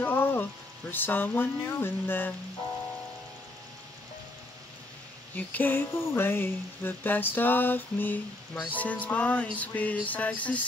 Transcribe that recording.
All for someone new in them. You gave away the best of me, my sins, my sweetest ecstasy.